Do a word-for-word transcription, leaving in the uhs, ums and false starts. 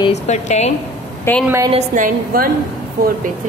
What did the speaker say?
इस पर ten ten minus nine one, four पे थ्री।